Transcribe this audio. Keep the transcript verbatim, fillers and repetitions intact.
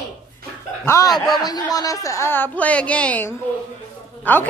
Oh, but when you want us to uh, play a game. Okay.